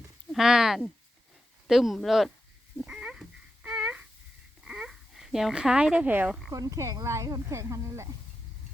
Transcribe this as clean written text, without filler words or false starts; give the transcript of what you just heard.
ห่าน ตึมรถ เดี๋ยวคายได้แถว คนแข่งลายคนแข่งหันนั่นแหละ